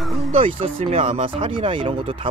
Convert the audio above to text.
좀 더 있었으면 아마 살이나 이런 것도 다.